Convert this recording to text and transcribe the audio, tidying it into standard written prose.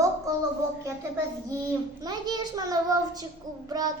Колобок, я тебе з'їм. Не їж мене, вовчику, брат.